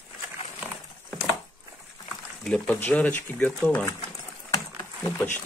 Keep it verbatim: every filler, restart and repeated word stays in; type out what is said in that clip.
Для поджарочки готово. Ну, почти.